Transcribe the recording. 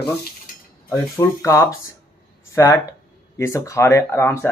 अभी full carbs, fat ये सब खा रहे हैं आराम से।